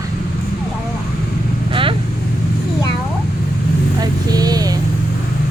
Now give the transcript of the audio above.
เขียวเหรอ ฮะ เขียว โอเค